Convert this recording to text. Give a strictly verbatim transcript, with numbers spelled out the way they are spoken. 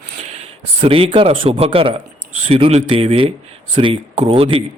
శ్రీకర శుభకర సిరులు తేవే శ్రీ క్రోధి.